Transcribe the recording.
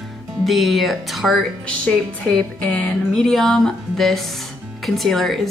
The Tarte Shape Tape in medium. This concealer is